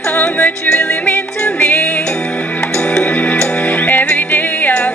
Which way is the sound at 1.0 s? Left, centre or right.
Left.